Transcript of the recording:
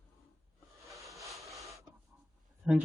현재.